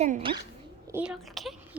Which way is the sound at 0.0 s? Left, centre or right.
Centre.